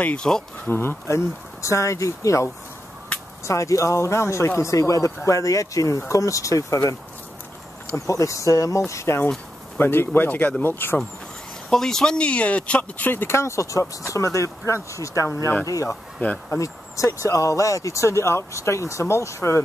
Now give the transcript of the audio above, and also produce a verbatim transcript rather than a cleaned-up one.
Leaves up mm-hmm. and tidy, you know, tidy it all round so you can see where the where the edging comes to for them, and put this uh, mulch down. Where do you, where do you get the mulch from? Well, it's when they uh, chop the tree, the council chops some of the branches down round yeah. here, yeah. And they tipped it all there. They turned it all straight into mulch for them.